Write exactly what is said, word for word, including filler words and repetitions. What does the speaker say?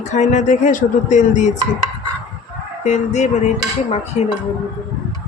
খাই না দেখে শুধু তেল দিয়েছি। তেল দিয়ে এবার এটাকে মাখিয়ে নেবো এর ভিতরে।